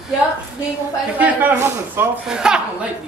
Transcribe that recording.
Yep, you ain't gonna fight about it. You can't find nothing soft. I don't like.